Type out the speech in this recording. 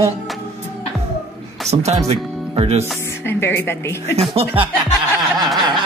Sometimes they are just... I'm very bendy.